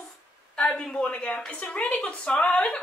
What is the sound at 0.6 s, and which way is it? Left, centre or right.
A woman's voice, centre.